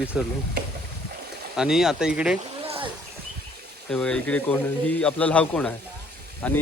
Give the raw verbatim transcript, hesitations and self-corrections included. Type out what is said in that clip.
विसरलो. आणि आता इकडे हे बघा, इकडे कोण ही आपला लाव कोण आहे आणि.